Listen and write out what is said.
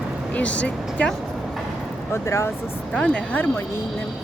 І життя одразу стане гармонійним.